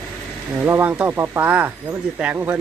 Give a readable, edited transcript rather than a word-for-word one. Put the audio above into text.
ระวังท่อประปาเดี๋ยวมันสิแตกของเพิ่น